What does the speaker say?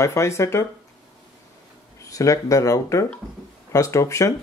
Wi-Fi setup, select the router, first option.